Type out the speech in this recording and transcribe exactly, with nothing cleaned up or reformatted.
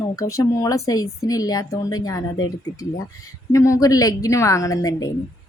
നോക്കാം. പക്ഷെ മോളെ സൈസിന് ഇല്ലാത്തതുകൊണ്ട് ഞാനത് എടുത്തിട്ടില്ല. പിന്നെ മോൾക്കൊരു ലെഗിന് വാങ്ങണമെന്നുണ്ടേനി.